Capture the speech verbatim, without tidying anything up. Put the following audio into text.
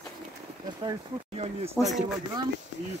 Это искусство в районе ста Ослик. килограмм и.